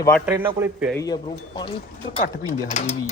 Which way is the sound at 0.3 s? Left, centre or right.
Centre.